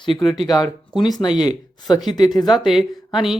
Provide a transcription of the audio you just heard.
Security guard कुणीच नाहीये. सखी तेथे जाते आणि.